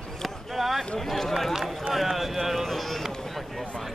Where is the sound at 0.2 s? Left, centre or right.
Centre.